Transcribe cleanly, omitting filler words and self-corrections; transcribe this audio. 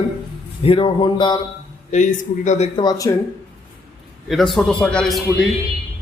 Hero হোন্ডার এই স্কুটিটা দেখতে পাচ্ছেন, এটা ছোট চাকার স্কুটি।